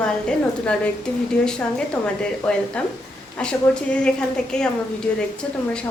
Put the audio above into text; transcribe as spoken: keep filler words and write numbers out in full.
ওয়ার্ল্ডে নতুন আরও একটি ভিডিওর সঙ্গে তোমাদের welcome. আশা করছি যে যেখান থেকেই আমার ভিডিও দেখছো তোমরা।